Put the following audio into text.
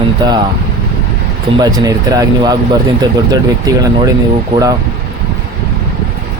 ಅಂತ ತುಂಬ ಜನ ಇರ್ತಾರೆ. ಹಾಗೆ ನೀವು ಆಗಬಾರ್ದು. ಇಂಥ ದೊಡ್ಡ ದೊಡ್ಡ ವ್ಯಕ್ತಿಗಳನ್ನ ನೋಡಿ ನೀವು ಕೂಡ.